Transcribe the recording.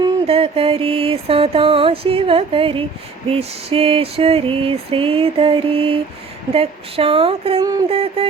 കരി സദാശിവകരി വിശ്വേശ്വരി ശ്രീധരി ദക്ഷാകൃന്ദകരി.